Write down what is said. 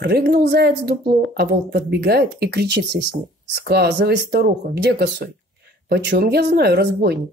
Прыгнул заяц в дупло, а волк подбегает и кричит сосне: «Сказывай, старуха, где косой?» «Почем я знаю, разбойник?